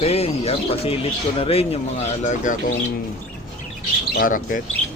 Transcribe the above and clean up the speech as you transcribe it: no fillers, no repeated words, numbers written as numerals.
Yan, pasilip ko na rin yung mga alaga kong parakeet.